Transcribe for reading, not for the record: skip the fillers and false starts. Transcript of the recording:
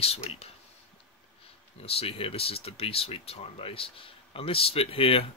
Sweep. You'll see here, this is the BSweep time base, and this bit here